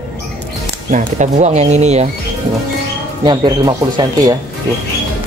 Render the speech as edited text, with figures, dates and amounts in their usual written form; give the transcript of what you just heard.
Nah, kita buang yang ini ya. Ini hampir 50 cm ya. Tuh.